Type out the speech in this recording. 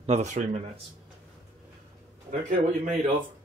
Another 3 minutes. I don't care what you're made of.